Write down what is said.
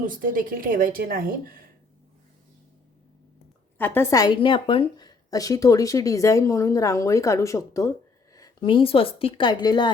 नुसते देखील ठेवायचे नाही. आता साईडने आपण अशी थोडीशी डिझाईन म्हणून रांगोळी काढू शकतो. मी स्वस्तिक काढलेला.